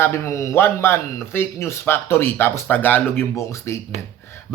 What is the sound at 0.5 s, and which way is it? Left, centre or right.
Speech, left.